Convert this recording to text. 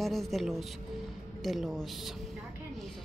De los.